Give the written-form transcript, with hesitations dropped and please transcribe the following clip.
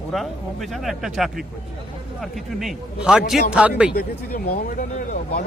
ও বেচারা একটা চাকরি করছে, আর কিছু নেই। হার জিত থাকবেই। দেখেছি যে মোহামেডানের।